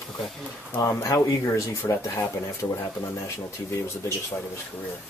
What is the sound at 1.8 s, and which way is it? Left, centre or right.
Speech, left.